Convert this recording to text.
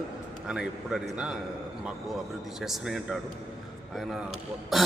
ఆయన ఎప్పుడు అడిగినా మాకు అభివృద్ధి చేస్తూనే ఉంటాడు ఆయన.